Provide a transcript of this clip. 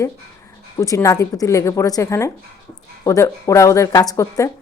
পুচির নাতিপুতি লেগে পড়েছে এখানে, ওরা ওদের কাজ করতে।